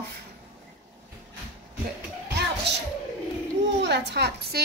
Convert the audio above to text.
But, ouch! Ooh, that's hot. See?